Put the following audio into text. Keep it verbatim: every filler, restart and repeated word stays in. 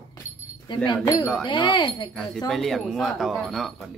จะแม่นดื้อเด้ใส่ การสิไปเลี้ยงงัวต่อเนาะก่อน